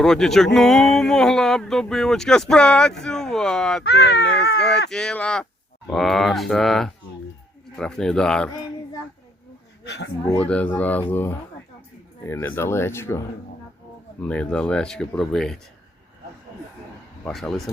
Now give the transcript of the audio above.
Родничок, ну, могла б добивочка спрацювати, не схотіла. Паша. Штрафний удар. Буде зразу. І недалечко. Недалечко пробить. Паша Лисенко.